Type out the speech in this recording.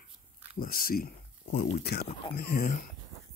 Let's see what we got up in here.